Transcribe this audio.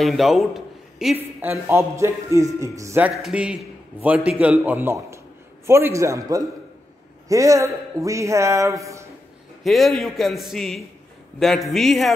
Find out if an object is exactly vertical or not. For example, here you can see that we have